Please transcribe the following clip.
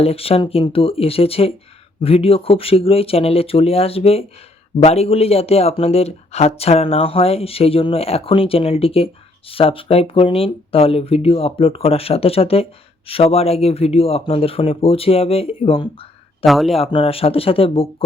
Collection কিন্তু এসেছে। Video খুব শীঘ্রই চ্যানেলে চলে আসবে। বাড়িগুলি যাতে আপনাদের হাতছাড়া না হয় সেই জন্য এখনই চ্যানেলটিকে সাবস্ক্রাইব করে নিন, তাহলে ভিডিও আপলোড করার সাথে সাথে সবার আগে ভিডিও আপনাদের ফোনে পৌঁছে যাবে এবং তাহলে আপনারা সাথে সাথে বুক।